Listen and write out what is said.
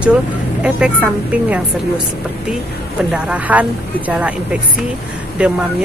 Muncul efek samping yang serius seperti pendarahan, gejala infeksi, demam.